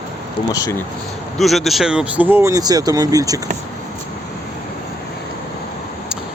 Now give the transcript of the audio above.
По машині. Дуже дешеві в обслуговуванні цей автомобільчик.